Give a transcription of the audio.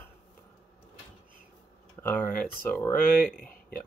Alright, so right, yeah,